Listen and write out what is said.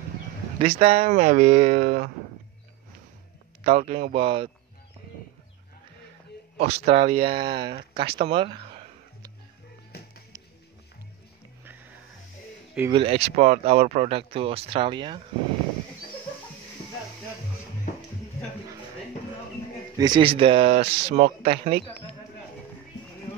This time I will talking about Australia customer. We will export our product to Australia. This is the smoke technique.